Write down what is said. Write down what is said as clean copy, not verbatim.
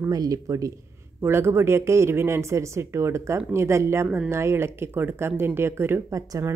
മല്ലിപ്പൊടി. മുളക് പൊടിയൊക്കെ എരിവിനനുസരിച്ച് ഇട്ട് കൊടുക്കാം. ഇനി ഇതെല്ലാം നന്നായി ഇളക്കി കൊടുക്കാം. ഇതിന്റെയൊക്കെ ഒരു പച്ചമണം.